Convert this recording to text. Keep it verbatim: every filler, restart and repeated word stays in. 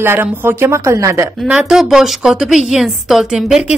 Muhokama qilinadi. NATO bosh kotibi Yens Stoltenberg.